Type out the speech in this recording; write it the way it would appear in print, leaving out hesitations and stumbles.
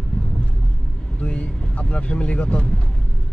দুই আপনার ফ্যামিলিগত।